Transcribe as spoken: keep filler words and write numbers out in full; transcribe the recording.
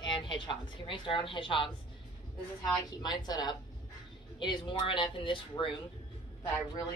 And hedgehogs. Get ready to start on hedgehogs. This is how I keep mine set up. It is warm enough in this room that I really